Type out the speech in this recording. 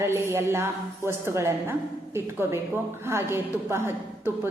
ಅದರಲ್ಲಿ ಎಲ್ಲ ವಸ್ತುಗಳನ್ನು ಇಟ್ಕೋಬೇಕು. ಹಾಗೆ ತುಪ್ಪ.